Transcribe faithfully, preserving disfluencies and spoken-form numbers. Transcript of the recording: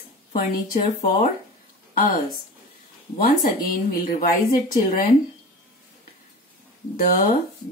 Furniture for us. Once again, we'll revise it, children. The